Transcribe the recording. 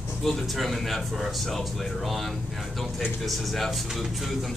We'll determine that for ourselves later on. Now, don't take this as absolute truth. I'm